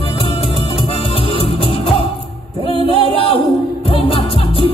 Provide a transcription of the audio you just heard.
Te merau, te na čači.